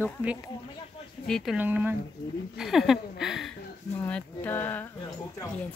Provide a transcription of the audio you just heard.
Dito lang naman. Mga tao. Ayan.